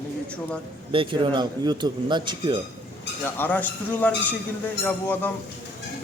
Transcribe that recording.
Geçiyorlar. Bekir Önal YouTube'undan çıkıyor. Ya araştırıyorlar bir şekilde, ya bu adam.